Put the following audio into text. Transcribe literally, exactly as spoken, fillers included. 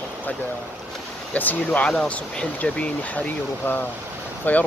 قدا. يسيل على صبح الجبين حريرها.